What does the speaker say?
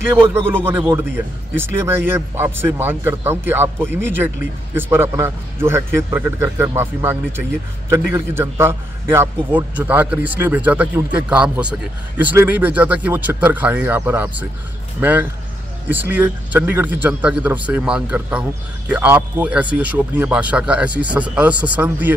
इसलिए भाजपा को लोगों ने वोट दिया है। इसलिए मैं ये आपसे मांग करता हूं कि आपको इमीडिएटली इस पर अपना जो है खेद प्रकट कर कर माफी मांगनी चाहिए। चंडीगढ़ की जनता ने आपको वोट जुता कर इसलिए भेजा था कि उनके काम हो सके, इसलिए नहीं भेजा था कि वो छित्तर खाएं यहाँ पर आपसे। मैं इसलिए चंडीगढ़ की जनता की तरफ से मांग करता हूं कि आपको ऐसी अशोभनीय भाषा का, ऐसी असंसदीय।